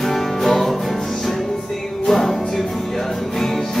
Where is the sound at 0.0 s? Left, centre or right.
Centre.